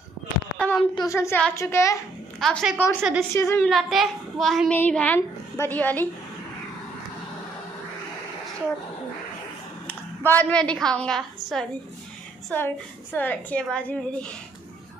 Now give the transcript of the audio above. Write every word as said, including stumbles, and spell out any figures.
अब हम ट्यूशन से आ चुके हैं। आपसे एक और सदस्य से मिलाते हैं, वह है मेरी बहन बड़ी वाली। सॉरी, बाद में दिखाऊंगा। Sorry sorry sorry रखिए बाजी मेरी।